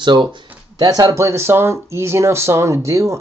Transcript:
So that's how to play the song. Easy enough song to do.